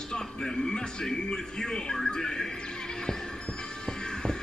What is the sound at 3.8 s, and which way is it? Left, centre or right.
Music, left.